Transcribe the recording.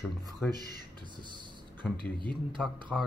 Schön frisch, das ist, könnt ihr jeden Tag tragen.